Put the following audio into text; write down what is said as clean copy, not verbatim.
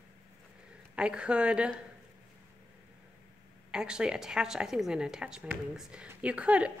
I could actually attach, I think I'm going to attach my wings. You could